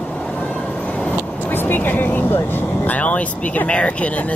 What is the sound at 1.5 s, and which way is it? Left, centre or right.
Speech, left.